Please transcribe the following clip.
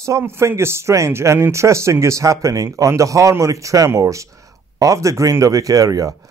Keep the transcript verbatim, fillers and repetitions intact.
Something strange and interesting is happening on the harmonic tremors of the Grindavik area.